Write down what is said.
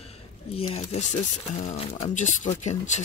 Yeah, this is, I'm just looking to